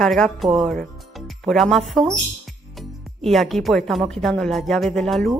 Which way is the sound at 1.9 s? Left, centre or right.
Centre.